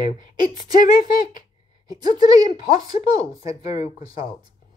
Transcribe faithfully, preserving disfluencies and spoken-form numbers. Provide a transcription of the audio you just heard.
It's terrific. It's utterly impossible, said Veruca Salt.